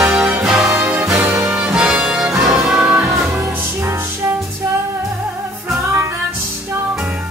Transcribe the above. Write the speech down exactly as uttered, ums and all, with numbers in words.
I wish you shelter from that storm.